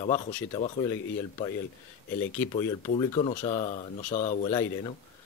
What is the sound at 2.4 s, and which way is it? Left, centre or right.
Speech, centre.